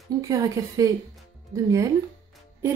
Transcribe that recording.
Une cuillère à café de miel. Et